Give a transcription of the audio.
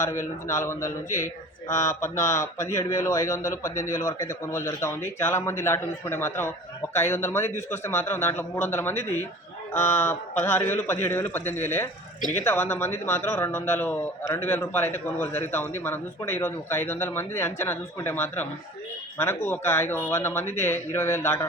6,000 నుంచి 400 నుంచి 17,500, 18,000 వరకు అయితే కొనుగోలు జరుగుతూ ఉంది. చాలా మంది లాట్లు చూసుకుంటే మాత్రం ఒక 500 మంది తీసుకొస్తే మాత్రం దాంట్లో 300 మందిది 16,000, 17,000, 18,000. మిగతా 100 మందిది మాత్రం 2,000 రూపాయలు అయితే కొనుగోలు జరుగుతూ ఉంది. మనం చూసుకుంటే ఈరోజు ఒక 500 మంది అంచనా చూసుకుంటే మాత్రం మనకు ఒక 500 మందిదే 20,000 దాటడం.